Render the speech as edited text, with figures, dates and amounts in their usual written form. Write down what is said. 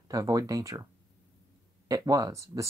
to avoid danger. It was the